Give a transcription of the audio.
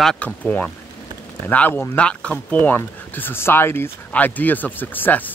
Not conform. And I will not conform to society's ideas of success.